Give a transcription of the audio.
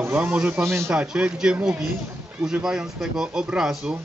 Może pamiętacie, gdzie mówi, używając tego obrazu.